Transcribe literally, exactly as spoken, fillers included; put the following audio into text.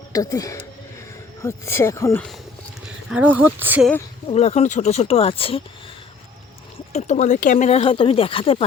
এটাতে হচ্ছে এখন আরও হচ্ছে, ওগুলো এখন ছোট ছোট আছে। তোমাদের ক্যামেরায় হয়তো আমি দেখাতে পারি।